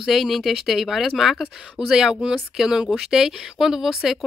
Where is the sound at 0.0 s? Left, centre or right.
Centre.